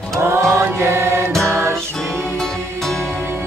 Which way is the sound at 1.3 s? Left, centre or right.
Centre.